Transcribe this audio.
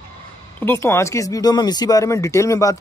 तो दोस्तों आज की इस वीडियो में हम इसी बारे में डिटेल में बात